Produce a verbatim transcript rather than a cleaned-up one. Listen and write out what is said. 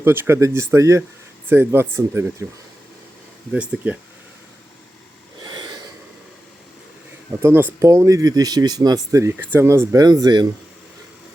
Точка, де дістає, це є двадцять сантиметрів. Десь таке. А то у нас повний дві тисячі вісімнадцятий рік. Це у нас бензин.